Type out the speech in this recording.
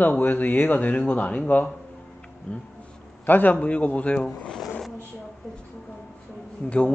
다고 해서 이해가 되는 건 아닌가? 응? 다시 한번 읽어보세요. 그것이 앞에 to가 붙어 있는 경우.